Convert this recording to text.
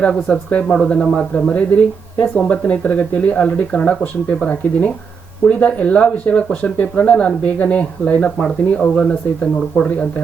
ಹಾಗೂ ಸಬ್ಸ್ಕ್ರೈಬ್ ಮಾಡೋದನ್ನು ಮಾತ್ರ ಮರೆಯದಿರಿ. ಎಸ್, 9ನೇ ತರಗತಿಯಲ್ಲಿ already Kannada question paper ಹಾಕಿದ್ದೀನಿ. ಉಳಿದ ಎಲ್ಲ ವಿಷಯಗಳ ಕ್ವಶನ್ ಪೇಪರನ್ನು ನಾನು ಬೇಗನೆ ಲೈನ್ ಅಪ್ ಮಾಡ್ತೀನಿ. ಅವುಗಳನ್ನ ಸಹಿತ ನೋಡ್ಕೊಡ್ರಿ ಅಂತ.